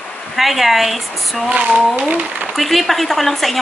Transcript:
Hi guys! So, quickly pakita ko lang sa inyo.